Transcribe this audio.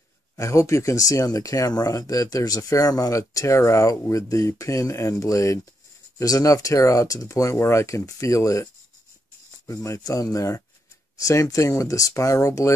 I hope you can see on the camera that there's a fair amount of tear out with the pin end blade. There's enough tear out to the point where I can feel it with my thumb there. Same thing with the spiral blade.